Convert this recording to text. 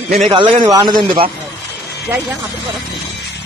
මේක අල්ලගෙන වාහන දෙන්න එපා. යයි යන් අපි කරන්නේ.